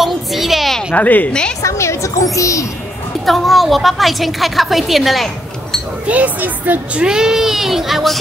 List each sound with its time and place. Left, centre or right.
0.0 s a child's voice: centre
0.9 s a woman's voice: left
1.6 s a woman's voice: left
3.3 s a woman's voice: centre
6.0 s speech: right; by 8.2 s centre